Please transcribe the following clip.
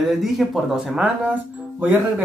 Les dije, por 2 semanas. Voy a regresar.